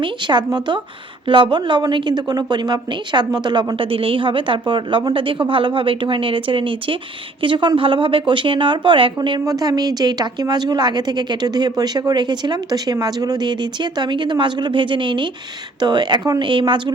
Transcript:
স্বাদ মতো লবণ, লবণের কিন্তু কোনো পরিমাপ নেই, স্বাদ মতো লবণটা দিলেই হবে। তারপর লবণটা দিয়ে খুব ভালোভাবে একটুখানি নেড়ে চেড়ে নিচ্ছি। কিছুক্ষণ ভালোভাবে কষিয়ে নেওয়ার পর এখন এর মধ্যে আমি যেই টাকি মাছগুলো আগে থেকে কেটে ধুয়ে পরিষ্কার করে রেখেছিলাম, তো সেই মাছগুলো দিয়ে দিচ্ছি। তো আমি কিন্তু মাছগুলো ভেজে নিইনি। তো এখন এই মাছগুলো